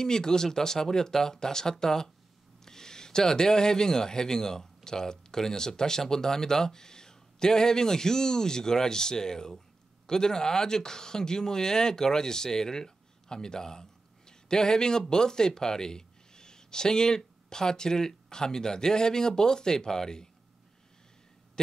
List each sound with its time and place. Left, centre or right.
0.0 s speech: centre